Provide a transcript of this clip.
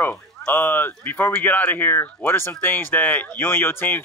Before we get out of here, what are some things that you and your team